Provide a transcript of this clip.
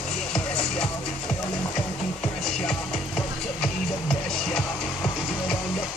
Yes, y'all. Feeling funky fresh, y'all. Work to be the best, y'all. Good on the.